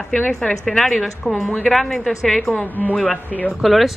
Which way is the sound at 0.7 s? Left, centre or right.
Centre.